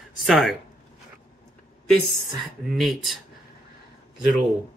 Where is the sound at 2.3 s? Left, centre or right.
Centre.